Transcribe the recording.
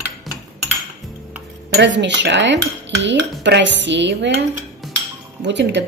Размешаем и, просеивая, будем добавлять.